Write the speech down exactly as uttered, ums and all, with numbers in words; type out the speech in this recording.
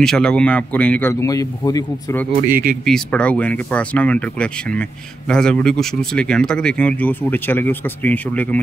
इंशाल्लाह वो मैं आपको अरेंज कर दूंगा। ये बहुत ही खूबसूरत और एक एक पीस पड़ा हुआ है इनके पास ना विंटर कलेक्शन में। लिहाजा वीडियो को शुरू से लेकर एंड तक देखें और जो सूट अच्छा लगे उसका स्क्रीनशॉट लेकर।